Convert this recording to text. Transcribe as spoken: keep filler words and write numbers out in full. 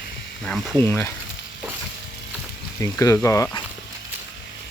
น้ำพุ่งเลย สปริงเกอร์ก็